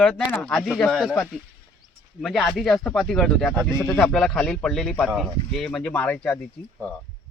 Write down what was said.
गळत नाही ना आधी जास्तच दिसत नाही ना. पाती, म्हणजे आधी जास्त पाती गळत होती, आता दिसतच आपल्याला खाली पडलेली पाती, जे म्हणजे मारायच्या आधीची. हा.